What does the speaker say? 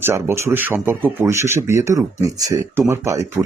4 বছরের সম্পর্ক পরিশেষে বিয়েতে রূপ নিচ্ছে। তোমার পায়ে পড়ি।